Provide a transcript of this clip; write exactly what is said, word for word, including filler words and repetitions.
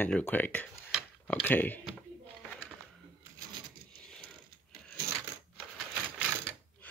Real quick. Okay.